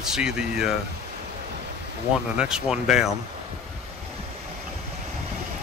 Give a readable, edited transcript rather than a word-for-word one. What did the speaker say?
See the next one down.